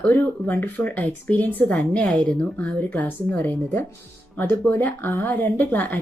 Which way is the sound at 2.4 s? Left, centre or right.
Left.